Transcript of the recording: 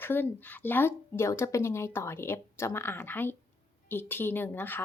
ขึ้น แล้วเดี๋ยวจะเป็นยังไงต่อเดี๋ยวเอฟจะมาอ่านให้ อีกทีหนึ่งนะคะ